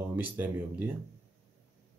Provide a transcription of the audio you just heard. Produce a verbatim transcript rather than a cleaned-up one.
Mister Miomdi.